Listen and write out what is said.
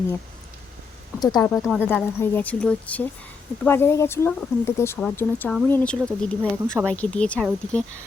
নিয়ে। তো তারপর তোমাদের দাদাভাই গেছিলো হচ্ছে একটু বাজারে গেছিলো, ওখান থেকে সবার জন্য চাউমিন এনেছিলো। তো দিদিভাই এখন সবাইকে দিয়েছে। আর ওইদিকে।